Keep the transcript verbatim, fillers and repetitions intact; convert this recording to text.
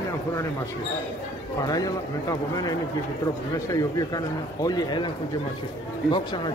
Αν φοράνε μασκές. Παράλληλα, μετά από μένα είναι και οι επιτρόποι μέσα, οι οποίοι κάνανε όλοι έλεγχο και μασκές. Δόξα.